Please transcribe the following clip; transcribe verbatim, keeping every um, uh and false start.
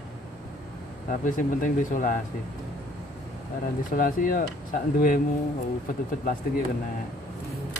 Tapi sing penting diisolasi. Ora diisolasi ya sak duwemu, ubet-ubet plastik ya kena.